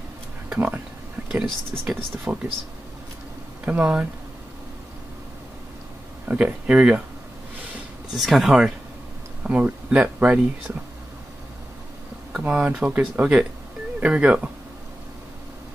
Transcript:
Come on, let's get this to focus. Come on. Okay, here we go. This is kind of hard. I'm a left righty, so come on, focus. Okay, here we go.